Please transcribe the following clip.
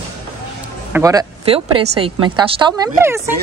Agora, vê o preço aí, como é que tá? Acho que tá o mesmo preço, hein?